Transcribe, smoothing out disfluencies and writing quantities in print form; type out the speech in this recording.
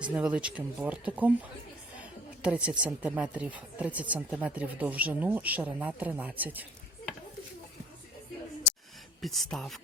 З невеличким бортиком, 30 см, 30 см в довжину, ширина 13. Підставка.